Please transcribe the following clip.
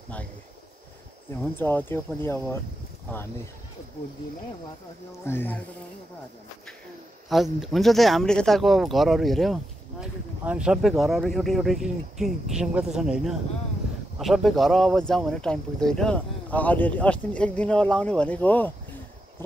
माघे। ए हुन्छ, त्यो पनि अब हामी हुन्छ त। हामीले यताको घरहरू हेऱ्यौँ, अनि सबै घरहरू एउटै एउटै किसिमको त छन् होइन। सबै घर अब जाउँ भने टाइम पुग्दैन। अलिअलि अस्ति एक दिन लाउने भनेको हो।